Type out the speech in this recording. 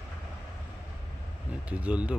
Түзөлдү.